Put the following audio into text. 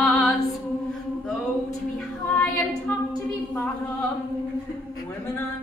Low to be high and top to be bottom. Women on.